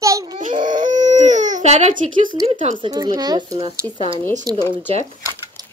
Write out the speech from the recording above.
Dur. Serra, çekiyorsun değil mi tam sakız makinesine? Bir saniye, şimdi olacak.